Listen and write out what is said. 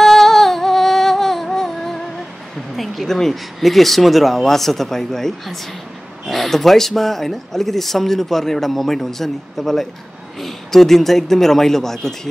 Thank you. एकदमै निकै सुमधुर आवाज छ तपाईँको है। हजुर। द भोइसमा होइन अलिकति सम्झिनु पर्ने एउटा मोमेन्ट हुन्छ नि तपाईँलाई, त्यो दिन चाहिँ एकदमै रमाइलो भएको थियो।